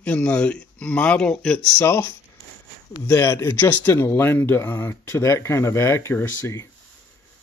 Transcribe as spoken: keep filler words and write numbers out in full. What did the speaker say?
in the model itself that it just didn't lend uh, to that kind of accuracy.